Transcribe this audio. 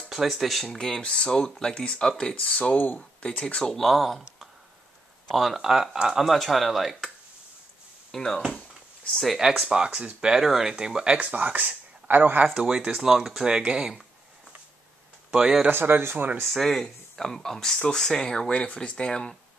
PlayStation games so, like, these updates, so they take so long on? I'm not trying to, like, you know, say Xbox is better or anything, but Xbox, I don't have to wait this long to play a game. But yeah, that's what I just wanted to say. I'm still sitting here waiting for this damn